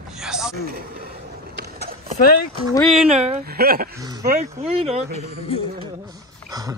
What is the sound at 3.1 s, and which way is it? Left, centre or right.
Speech, right.